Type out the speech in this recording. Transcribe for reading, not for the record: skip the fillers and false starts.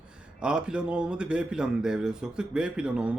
A planı olmadı, B planını devreye soktuk. B planı olmadı.